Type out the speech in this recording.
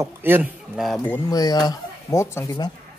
Yên là 41 cm.